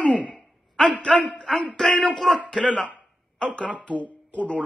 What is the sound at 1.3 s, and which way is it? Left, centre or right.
Speech, left.